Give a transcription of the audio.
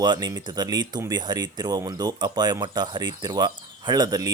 ನಿಮಿತ್ತದಲ್ಲಿ ತುಂಬಿ ಹರಿಯುತ್ತಿರುವ ಒಂದು ಅಪಾಯ ಮಟ್ಟ ಹರಿಯುತ್ತಿರುವ ಹಳ್ಳದಲ್ಲಿ.